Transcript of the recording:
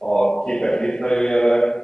A képek létrejöjjenek.